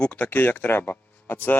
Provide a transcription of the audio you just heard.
Звук такий, як треба. А це.